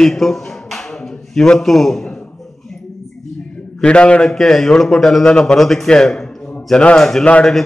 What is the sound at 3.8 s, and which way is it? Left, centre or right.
Speech, centre.